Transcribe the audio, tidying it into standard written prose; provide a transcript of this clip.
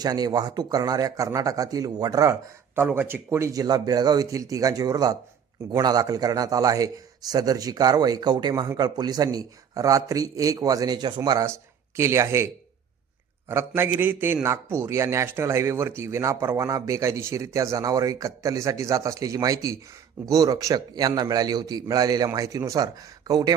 उद्देशाने वाहतूक करणाऱ्या कर्नाटकातील वडराळ, तालुका चिक्कोडी, जिल्हा बेळगाव येथील तिघांच्या विरोधात गुन्हा दाखल करण्यात आला आहे. सदरची कारवाई कवठे महांकाळ पोलिसांनी रात्री 1 वाजण्याच्या सुमारास केली आहे. रत्नागिरी ते नागपूर या नॅशनल हायवेवरती विनापरवाना बेकायदेशीररित्या जनावरे कत्तलीसाठी जात असल्याची माहिती गोरक्षक यांना मिळाली होती. मिळालेल्या माहितीनुसार कवठे.